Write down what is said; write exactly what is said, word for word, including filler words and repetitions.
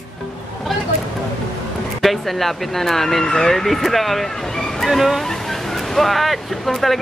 Guys, ang lapit na namin. So, dito na kami. You know? What? Shoot mo talaga.